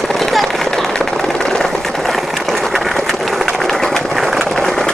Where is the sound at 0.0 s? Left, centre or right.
Centre.